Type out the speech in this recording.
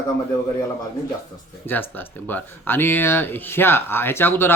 भागामध्ये वगैरे याला मागणी जास्त असते. जास्त असते, बरं. आणि ह्याच्या अगोदर.